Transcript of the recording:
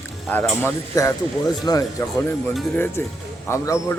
আর আমাদের তো এত বয়স নয়, যখন এই মন্দির হয়েছে আমরা।